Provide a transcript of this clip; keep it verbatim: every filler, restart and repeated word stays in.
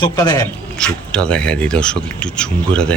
চোখটা দেখেন। চোখটা দেখা দিই দর্শক, একটু ঝুম করে।